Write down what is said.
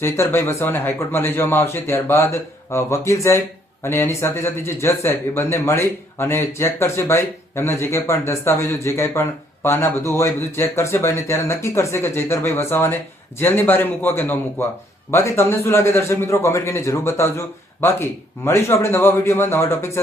ચૈતરભાઈ વસાવાને હાઈકોર્ટમાં લઈ જવામાં આવશે. ત્યારબાદ વકીલ સાહેબ અને એની સાથે સાથે જે જજ સાહેબ, એ બંને મળી અને ચેક કરશે ભાઈ. એમના જે કંઈ પણ દસ્તાવેજો, જે કંઈ પણ પાના બધું હોય, બધું ચેક કરશે ભાઈ, અને ત્યારે નક્કી કરશે કે ચૈતરભાઈ વસાવાને જેલની બહાર મૂકવા કે ન મૂકવા. બાકી તમને શું લાગે દર્શક મિત્રો, કોમેન્ટ કરીને જરૂર બતાવજો. બાકી મળીશું આપણે નવા વિડીયોમાં નવા ટોપિક સાથે.